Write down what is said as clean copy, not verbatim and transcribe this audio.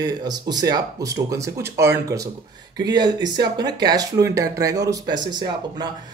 उससे आप उस टोकन से कुछ अर्न कर सको, क्योंकि इससे आपका ना cash flow intact रहेगा और उस पैसे से आप अपना